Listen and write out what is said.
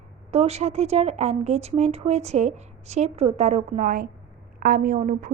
তোর সাথে যার এনগেজমেন্ট হয়েছে সে প্রতারক নয়। আমি অনুভূতি।